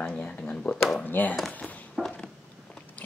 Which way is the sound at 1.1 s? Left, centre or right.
Left.